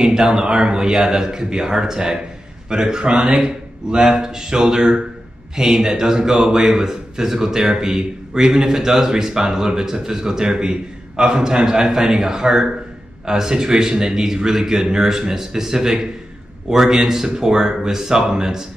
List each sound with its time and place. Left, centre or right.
0.0 s speech: centre